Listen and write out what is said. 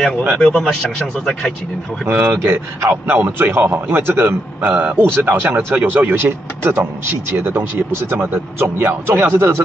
样，我没有办法想象说再开几年它会。 OK，好，那我们最后哈，因为这个务实导向的车，有时候有一些这种细节的东西也不是这么的重要，重要是这个车。